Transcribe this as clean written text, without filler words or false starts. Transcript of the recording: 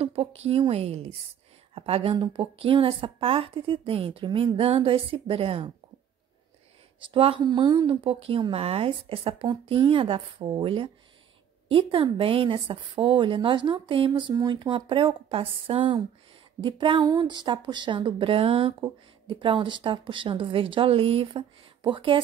Um pouquinho eles, apagando um pouquinho nessa parte de dentro, emendando esse branco. Estou arrumando um pouquinho mais essa pontinha da folha. E também nessa folha nós não temos muito uma preocupação de para onde está puxando o branco, de para onde está puxando o verde oliva, porque